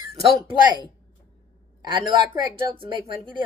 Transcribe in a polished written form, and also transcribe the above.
Don't play. I know I crack jokes and make fun of you.